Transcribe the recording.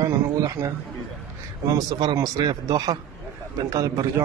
نقول إحنا امام السفارة المصرية في الدوحة بنطالب برجوع.